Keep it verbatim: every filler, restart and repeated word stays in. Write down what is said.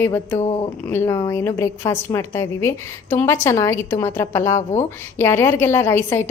ಇವತ್ತು ಏನು ಬ್ರೇಕ್ಫಾಸ್ಟ್ ಮಾಡ್ತಾಯಿದ್ದೀವಿ. ತುಂಬ ಚೆನ್ನಾಗಿತ್ತು ಮಾತ್ರ ಪಲಾವು. ಯಾರ್ಯಾರಿಗೆಲ್ಲ rice item.